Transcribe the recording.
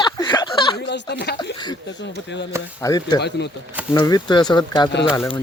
नववीत असताना त्याच्यासोबत हे झालं. आदित्य. व्हायचं नव्हतं. नववीत तुझ्यासोबत काय तर झालं.